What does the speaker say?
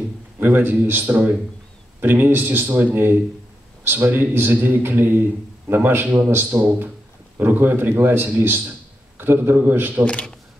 Выводи, строй, прими естество дней, свари из идей клей, намажь его на столб, рукой пригладь лист, кто-то другой чтоб.